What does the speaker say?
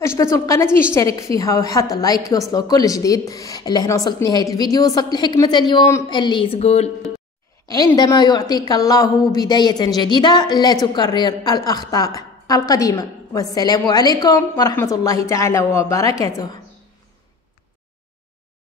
عجبته القناة يشترك فيها ويحط لايك يوصلوا كل جديد. اللي هنا وصلت نهاية الفيديو، وصلت لحكمة اليوم اللي تقول: عندما يعطيك الله بداية جديدة لا تكرر الأخطاء القديمة. والسلام عليكم ورحمة الله تعالى وبركاته.